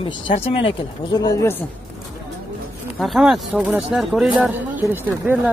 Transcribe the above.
Charchamanglar akalar, huzurlar bersin. Marhamat, obunachilar, ko'ringlar, kelishtirib beriladi.